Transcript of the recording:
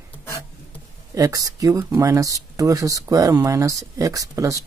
X cube minus 2x square minus x plus.